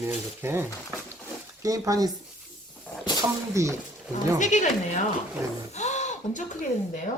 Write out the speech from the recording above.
이렇게 게임판이 3D군요. 세 개가 있네요. 네. 엄청 크게 되는데요.